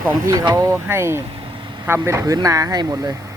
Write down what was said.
ของที่เขาให้ ทำเป็นผืนนาให้หมดเลย